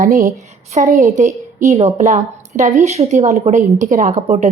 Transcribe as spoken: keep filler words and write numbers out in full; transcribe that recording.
సరే అయితే ఈ లోపల రవి, శృతి వాళ్ళు కూడా ఇంటికి రాకపోవటం.